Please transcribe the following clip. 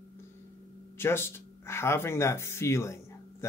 Just having that feeling.